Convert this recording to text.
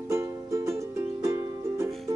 (no speech)